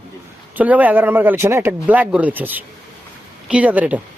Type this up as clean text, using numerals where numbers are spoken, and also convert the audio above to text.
চলে যাবো 11 নম্বর কালেকশনে, একটা ব্ল্যাক গরু দেখতে পাচ্ছি। কি জাতের এটা?